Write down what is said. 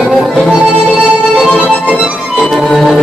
(no speech)